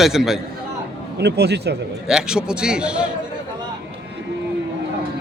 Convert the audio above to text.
চাইছেন ভাই? উনি 25 আছে ভাই। 125।